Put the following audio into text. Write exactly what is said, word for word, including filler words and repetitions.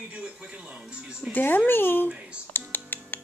Demi.